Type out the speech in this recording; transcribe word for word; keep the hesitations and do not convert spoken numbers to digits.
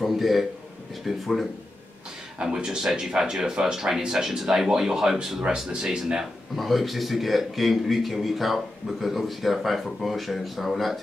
From there, it's been Fulham. And we've just said you've had your first training session today. What are your hopes for the rest of the season now? My hopes is to get games week in, week out, because obviously got to fight for promotion. So I would like to.